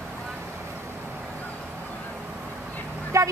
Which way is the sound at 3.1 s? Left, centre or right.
Right.